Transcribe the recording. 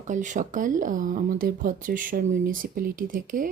সকাল সকাল আমাদের ভদ্রেশ্বর মিউনিসিপ্যালিটি থেকে।